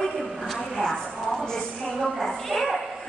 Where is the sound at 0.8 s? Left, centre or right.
Centre.